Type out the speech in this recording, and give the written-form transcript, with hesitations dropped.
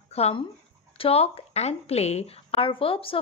Come, talk and play are verbs of